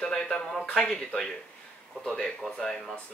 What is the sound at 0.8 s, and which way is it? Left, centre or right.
Speech, left.